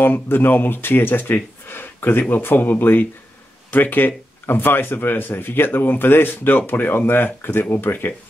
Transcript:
On the normal T8SG, because it will probably brick it, and vice versa. If you get the one for this, don't put it on there because it will brick it.